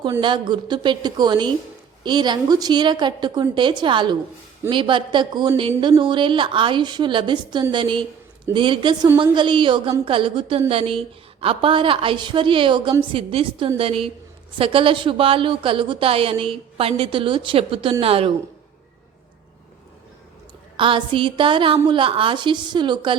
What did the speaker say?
కుండా గుర్తుపెట్టుకొని ఈ రంగు చీర కట్టుకుంటే చాలు, మీ భర్తకు నిండు నూరేళ్ల ఆయుష్ లభిస్తుందని, దీర్ఘ సుమంగళి యోగం కలుగుతుందని, అపార ఐశ్వర్యయోగం సిద్ధిస్తుందని, సకల శుభాలు కలుగుతాయని పండితులు చెబుతున్నారు. ఆ సీతారాముల ఆశీస్సులు.